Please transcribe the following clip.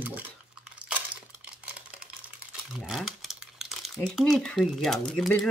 Ja, is niet voor jou. Je bent